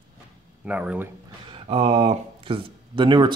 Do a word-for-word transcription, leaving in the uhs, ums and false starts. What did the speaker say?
Not really. Uh, 'cause the newer